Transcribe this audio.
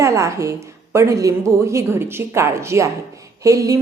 आला आहे, पण लिंबू ही घरची काळजी आहे. हे लिंबू.